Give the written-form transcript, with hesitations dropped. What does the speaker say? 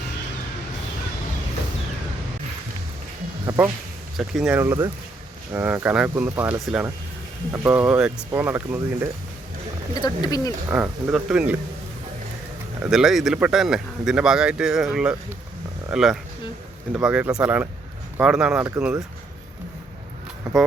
അപ്പോൾ ചക്കി ഞാനുള്ളത് കനകക്കുന്ന് പാലസിലാണ്. അപ്പോൾ എക്സ്പോ നടക്കുന്നത് ഇതിന്റെ തൊട്ട് പിന്നിൽ. ഇതിന്റെ തൊട്ട് പിന്നിൽ. ഇതെല്ലാം ഇതിൽപ്പെട്ട തന്നെ, ഇതിന്റെ ഭാഗമായിട്ട് ഉള്ള അല്ല, ഇതിന്റെ ഭാഗമായിട്ടുള്ള സ്ഥലമാണ്. അപ്പോൾ അവിടെ നിന്നാണ് നടക്കുന്നത്. അപ്പോൾ.